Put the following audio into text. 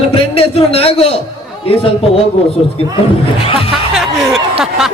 Friend ಹೆಸರು ನಾಗು. ನೀ ಸ್ವಲ್ಪ ಹೋಗು, ಕಿತ್ಕೊಂಡು.